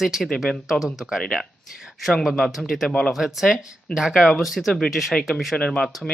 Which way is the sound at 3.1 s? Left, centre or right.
Centre.